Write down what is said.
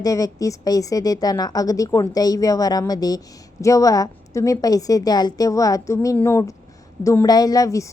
व्यक्तीस पैसे देताना, अगदी कोणत्याही व्यवहारामध्ये जेव्हा तुम्ही पैसे द्याल तेव्हा तुम्ही नोट दुमडायला विसरू.